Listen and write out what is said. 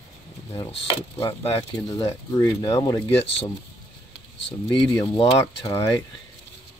And that'll slip right back into that groove. Now I'm going to get some medium Loctite.